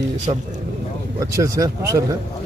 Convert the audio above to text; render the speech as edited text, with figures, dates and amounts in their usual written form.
सब अच्छे से कुशल है।